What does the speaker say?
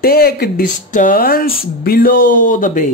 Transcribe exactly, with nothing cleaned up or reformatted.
Take distance below the base.